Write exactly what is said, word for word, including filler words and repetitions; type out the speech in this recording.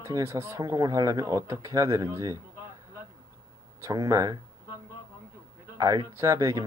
마케팅에서 성공을 하려면 어떻게 해야 되는지 정말 알짜배기.